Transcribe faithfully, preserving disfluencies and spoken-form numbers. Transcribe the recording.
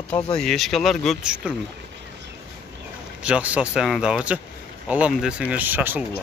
Таза ешкалар көп түшүптүр мына. Жакшы состояниядагычы. Алам десеңер, шашылгыла.